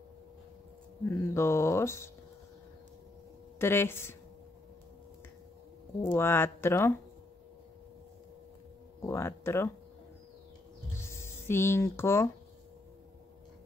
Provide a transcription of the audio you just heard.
2, 3, 4, 4, 5.